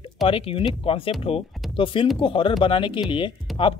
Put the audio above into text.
और एक unique concept हो तो फिल्म को हॉरर बनाने के लिए आपको।